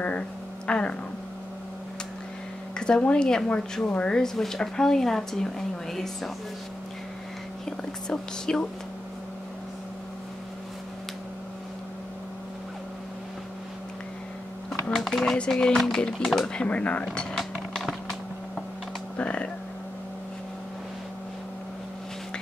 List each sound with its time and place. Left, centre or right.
0.7 s speech: centre
2.8 s speech: centre
8.1 s speech: centre
14.7 s typewriter: centre
15.5 s speech: centre
16.5 s speech: centre
17.4 s a sound: centre
19.1 s music: centre